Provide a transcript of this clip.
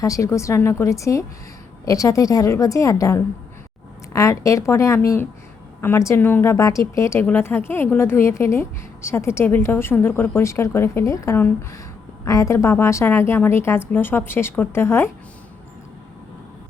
খাসির গোশ রান্না করেছি, এর সাথে ঢেঁড়স ভাজি আর ডাল। আর এরপরে আমি আমার যে নোংরা বাটি প্লেট এগুলো থাকে এগুলো ধুয়ে ফেলে, সাথে টেবিলটাও সুন্দর করে পরিষ্কার করে ফেলে, কারণ আয়াতের বাবা আসার আগে আমার এই কাজগুলো সব শেষ করতে হয়।